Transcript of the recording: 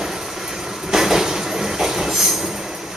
(no speech)